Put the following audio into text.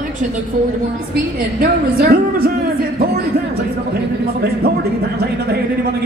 Action. Look forward to more speed and no reserve. Reserve, get 40,000, 40,000.